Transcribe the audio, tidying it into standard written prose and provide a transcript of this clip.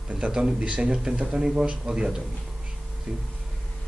Diseños pentatónicos o diatónicos, ¿sí?